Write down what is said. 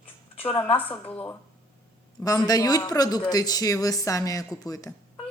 Вчора м'ясо було. Сьогодні Вам дають продукти чи ви самі купуєте?